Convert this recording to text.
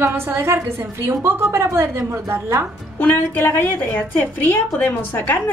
Vamos a dejar que se enfríe un poco para poder desmoldarla. Una vez que la galleta ya esté fría, podemos sacar